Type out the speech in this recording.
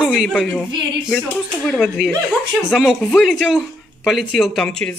Ей повел. Дверь, и Говорит, просто вырвать дверь. Ну, и, в общем, замок вылетел, полетел там через.